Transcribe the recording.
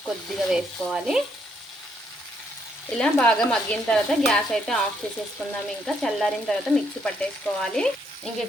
కొద్దిగా వేసుకోవాలి. ఇలా బాగా మగ్గిన తర్వాత గ్యాస్ అయితే ఆఫ్ చేసేసుకుందాం. ఇంకా చల్లారిన తర్వాత మిక్సీ పట్టేసుకోవాలి. ఇంక.